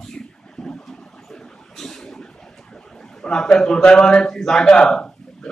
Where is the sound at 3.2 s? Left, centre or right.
Centre.